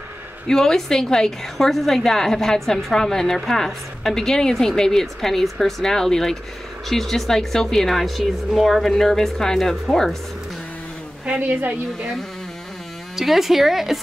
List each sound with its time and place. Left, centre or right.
0.5 s a woman's voice: centre
11.3 s a woman's voice: right
13.1 s speech: centre